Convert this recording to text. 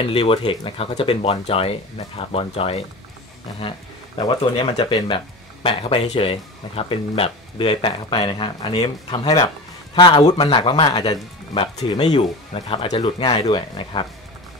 Revoltech นะครับก็จะเป็น ball joint นะครับ ball joint นะฮะแต่ว่าตัวนี้มันจะเป็นแบบแปะเข้าไปเฉยๆนะครับเป็นแบบเดือยแปะเข้าไปนะฮะอันนี้ทำให้แบบถ้าอาวุธมันหนักมากๆอาจจะแบบถือไม่อยู่นะครับอาจจะหลุดง่ายด้วยนะครับ